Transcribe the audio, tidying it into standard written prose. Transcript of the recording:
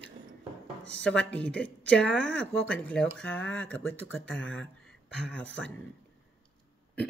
สวัสดีเด้อจ้า พ้อกันอีกแล้วค่ะ กับเอื้อยตุ๊กตาพาฝัน